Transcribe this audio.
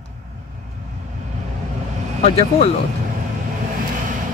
Adjak ollót?